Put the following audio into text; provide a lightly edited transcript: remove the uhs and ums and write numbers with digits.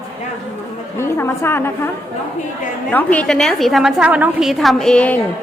นี่ธรรมชาตินะคะ น้องพีจะเน้นสีธรรมชาติว่าน้องพีทำเอง